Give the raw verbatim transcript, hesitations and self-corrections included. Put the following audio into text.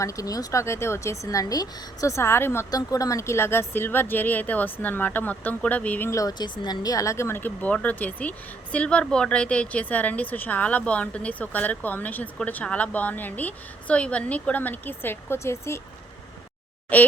మనకి new stock అయితే వచ్చేసిందండి. సో శారీ మొత్తం కూడా మనకి ఇలాగా సిల్వర్ జెరీ అయితే వస్తుందన్నమాట. మొత్తం కూడా వీవింగ్లో వచ్చేసిందండి. అలాగే మనకి బోర్డర్ వచ్చేసి సిల్వర్ బోర్డర్ అయితే ఇచ్చేసారండి. సో చాలా బాగుంటుంది. So colour combinations కూడా చాలా బాగున్నాయండి. సో ఇవన్నీ కూడా మనకి సెట్కి వచ్చేసి.